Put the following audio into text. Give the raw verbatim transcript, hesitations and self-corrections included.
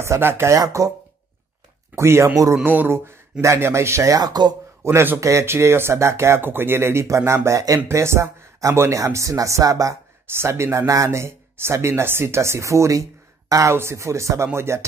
Sadaka yako kuiamuru nuru ndani ya maisha yako. Unaweza ukaiachilia hiyo sadaka yako kwenye ile lipa namba ya M-Pesa ambayo ni hamsini na saba sabini na nane sabini na sita sifuri au sifuri saba moja.